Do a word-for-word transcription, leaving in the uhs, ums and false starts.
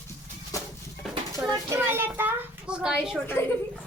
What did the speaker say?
परत sky shot आहे.